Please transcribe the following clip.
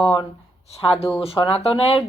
সাধু সনাতনের।